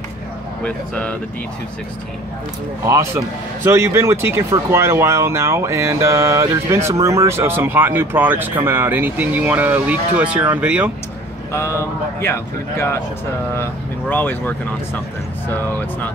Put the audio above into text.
With the D216. Awesome. So you've been with Tekin for quite a while now, and there's been some rumors of some hot new products coming out. Anything you want to leak to us here on video? Yeah, we've got, I mean, we're always working on something, so it's not